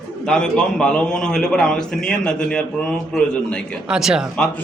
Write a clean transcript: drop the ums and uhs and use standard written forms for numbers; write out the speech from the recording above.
দামে কম ভালো মনে হলে পরে আমার কাছে নিয়েন, না তো নেওয়ার কোনো প্রয়োজন নাই কে। আচ্ছা। মাত্র।